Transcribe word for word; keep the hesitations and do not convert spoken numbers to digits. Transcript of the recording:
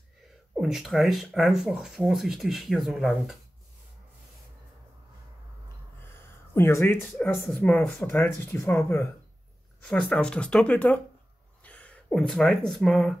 und streiche einfach vorsichtig hier so lang. Und ihr seht, erstens mal verteilt sich die Farbe fast auf das Doppelte und zweitens mal